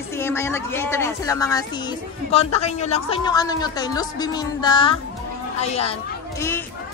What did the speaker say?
Ayan, nag-catering sila mga sis. Kontakin nyo lang. Saan yung ano nyo, te? Luz Biminda. Ayan.